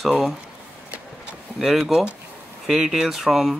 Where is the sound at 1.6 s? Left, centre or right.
Centre.